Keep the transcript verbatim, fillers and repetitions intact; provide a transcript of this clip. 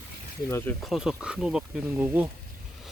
이게 나중에 커서 큰 호박 되는 거고.